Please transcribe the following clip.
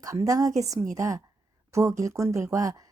감당하겠습니다. 부엌 일꾼들과